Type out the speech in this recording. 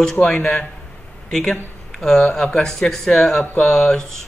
Dogecoin है, ठीक है, आपका SGX है, आपका।